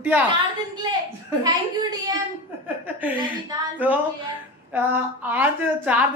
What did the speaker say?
4 दिन के लिए। Thank you DM. तो आज 4।